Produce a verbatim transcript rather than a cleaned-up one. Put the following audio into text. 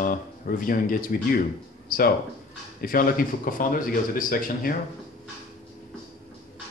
Reviewing it with you. So if you're looking for co-founders, you go to this section here.